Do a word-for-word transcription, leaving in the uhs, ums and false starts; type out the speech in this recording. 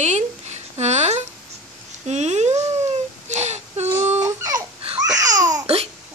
Ha? Mm. Oh. Ay!